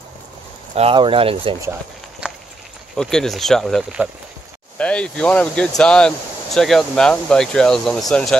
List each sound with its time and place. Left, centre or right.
0.7 s speech: right
1.7 s a sound: centre
3.0 s speech: centre